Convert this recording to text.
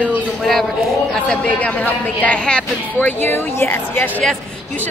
And whatever. I said, baby, I'm gonna help make that happen for you. Yes, yes, yes. You should.